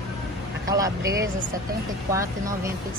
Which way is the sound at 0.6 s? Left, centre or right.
Centre.